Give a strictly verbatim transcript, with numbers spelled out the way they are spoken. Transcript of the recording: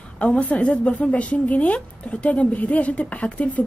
أو مثلا إزازة برفان بعشرين جنيه تحطيها جنب الهدية عشان تبقى حاجتين في.